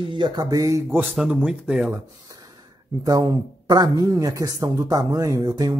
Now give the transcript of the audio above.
E acabei gostando muito dela. Então, para mim, a questão do tamanho, eu tenho